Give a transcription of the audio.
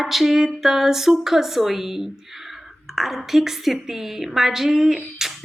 कदाचित सुखसोयी, आर्थिक स्थिती माझी.